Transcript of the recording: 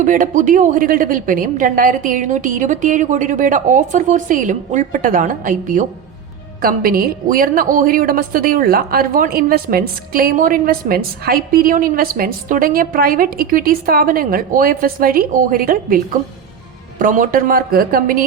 രൂപയുടെ പുതിയ ഓഹരികളുടെ വിൽപ്പനയും 2727 കോടി രൂപയുടെ ഓഫർ ഫോർ സെയിലും ഉൾപ്പെട്ടതാണ് IPO. കമ്പനിയിൽ ഉയർന്ന ഓഹരി ഉടമസ്ഥതയുള്ള അർവോൺ investments, Claymore investments, Hyperion investments തുടങ്ങിയ പ്രൈവറ്റ് ഇക്വിറ്റി സ്ഥാപനങ്ങൾ OFS വഴി ഓഹരികൾ വിൽക്കും. പ്രൊമോട്ടർമാർക്ക് കമ്പനി